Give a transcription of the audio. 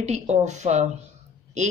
Of A.